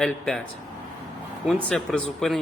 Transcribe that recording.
L5. Функція призупинення.